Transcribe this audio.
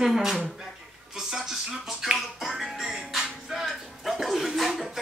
Versace slippers color burgundy. Rappers been talking.